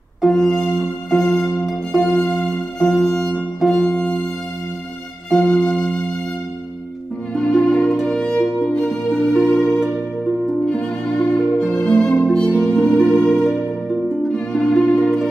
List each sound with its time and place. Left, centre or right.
0.3 s music: centre
5.4 s music: centre
7.3 s music: centre
9.6 s music: centre
10.6 s music: centre
12.6 s music: left
13.0 s music: centre